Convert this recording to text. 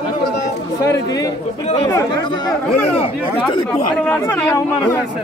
Sir, ఇది అవమానం.